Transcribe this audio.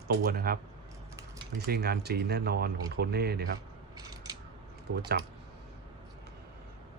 ตัวนะครับ ไม่ใช่งานจีนแน่นอนของโทเน่เนี่ยครับ ตัวจับ